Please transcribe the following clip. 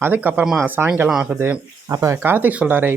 அதுக்கப்புறமா சாயங்காலம் ஆகுது. அப்போ கார்த்திக் சொல்கிறாரு,